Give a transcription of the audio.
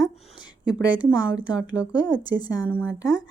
ఇప్పుడైతే మామిడి తోటలోకి వచ్చేసాం అనమాట.